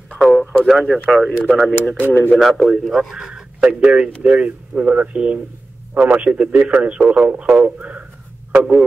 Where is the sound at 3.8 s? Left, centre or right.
Centre.